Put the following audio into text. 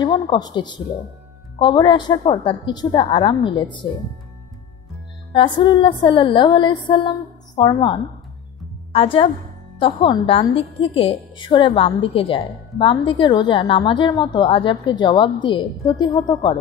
জীবন কষ্টে ছিল, কবরে আসার পর তার কিছুটা আরাম মিলেছে। রাসূলুল্লাহ সাল্লাল্লাহু আলাইহি সাল্লাম ফরমান, আযাব তখন ডান দিক থেকে সরে বাম দিকে যায়। বাম দিকে রোজা নামাজের মতো আযাবকে জবাব দিয়ে প্রতিহত করে।